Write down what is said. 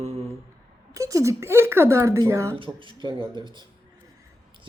Küçücük el kadardı ya. Bu çok küçükken geldi, evet.